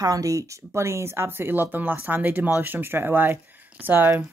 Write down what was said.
Each. Bunnies absolutely loved them last time. They demolished them straight away. So.